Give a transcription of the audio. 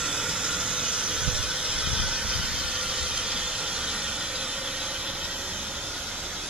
(no speech)